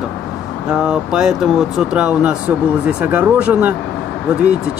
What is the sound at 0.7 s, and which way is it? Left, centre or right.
Speech, centre.